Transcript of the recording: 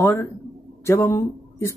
और जब हम इस